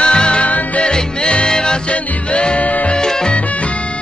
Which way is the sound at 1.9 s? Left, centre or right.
Left.